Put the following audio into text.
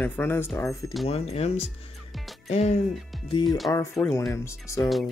In front of us, the R51Ms and the R41Ms. So